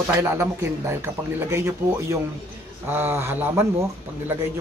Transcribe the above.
Tayo lalamukin dahil kapag nilagay nyo po yung halaman mo, kapag nilagay nyo